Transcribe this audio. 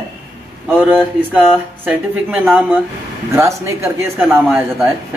और इसका साइंटिफिक में नाम ग्रास स्नेक करके इसका नाम आया जाता है।